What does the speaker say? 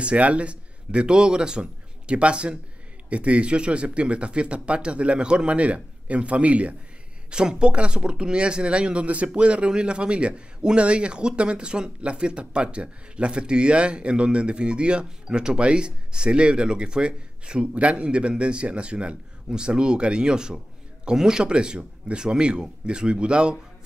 Desearles de todo corazón que pasen este 18 de septiembre, estas fiestas patrias, de la mejor manera, en familia. Son pocas las oportunidades en el año en donde se puede reunir la familia. Una de ellas justamente son las fiestas patrias, las festividades en donde en definitiva nuestro país celebra lo que fue su gran independencia nacional. Un saludo cariñoso, con mucho aprecio, de su amigo, de su diputado.